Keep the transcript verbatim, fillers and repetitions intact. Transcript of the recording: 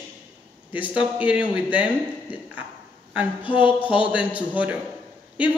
They stopped eating with them, and Paul called them to order. Even